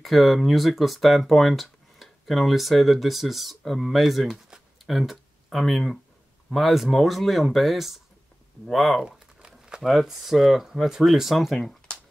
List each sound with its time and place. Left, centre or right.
0.0 s speech: centre
9.0 s crumpling: centre
9.8 s speech: centre